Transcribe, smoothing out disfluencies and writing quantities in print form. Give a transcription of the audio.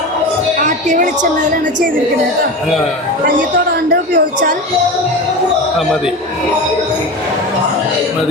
ആട്ടിയ വെളിച്ചെണ്ണയിലാണ് ചെയ്തിരിക്കുന്നത് കേട്ടോ. കയ്യിൽ തൊടാണ്ട് ഉപയോഗിച്ചാൽ ആ, മതി.